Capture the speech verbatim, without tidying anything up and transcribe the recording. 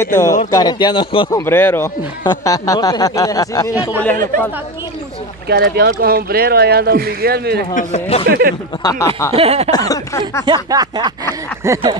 Careteando con sombrero. No, que le hace así, mire cómo le hace la espalda. Careteando con sombrero, ahí anda Don Miguel, mire.